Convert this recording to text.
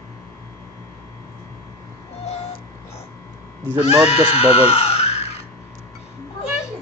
These are not just bubbles.